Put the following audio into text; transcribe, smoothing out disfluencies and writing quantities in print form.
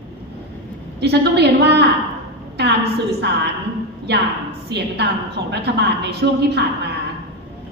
ดิฉันต้องเรียนว่าการสื่อสารอย่างเสียงดังของรัฐบาลในช่วงที่ผ่านมา